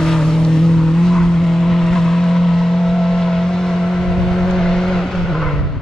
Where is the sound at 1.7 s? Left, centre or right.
Centre.